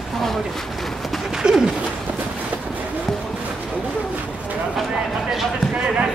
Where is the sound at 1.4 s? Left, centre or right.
Centre.